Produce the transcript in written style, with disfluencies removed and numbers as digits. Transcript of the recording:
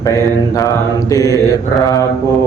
เป็นธรรมที่พระผู้